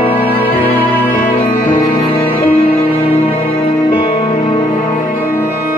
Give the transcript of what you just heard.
(no speech)